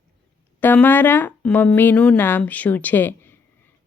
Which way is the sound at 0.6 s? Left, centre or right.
Centre.